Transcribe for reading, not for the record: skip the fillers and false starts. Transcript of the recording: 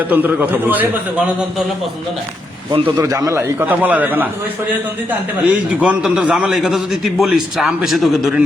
তন্ত্রের কথা বলছে। গণতন্ত্র না পছন্দ না। গণতন্ত্র ঝামেলা, এই কথা বলা যাবে না। ওই শরীয়তন্ত্রই তো আনতে পারবে। এই গণতন্ত্র ঝামেলা, এই কথা যদি তুই বলিস, ট্রাম্প এসে তোকে ধরে।